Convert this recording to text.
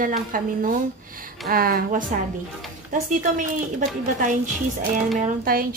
Na lang kami nung wasabi. Tapos dito may iba't iba tayong cheese. Ayan, meron tayong